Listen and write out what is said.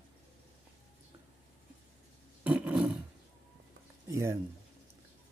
Yan.